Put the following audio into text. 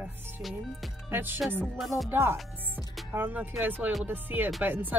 It's just little dots. I don't know if you guys will be able to see it, but instead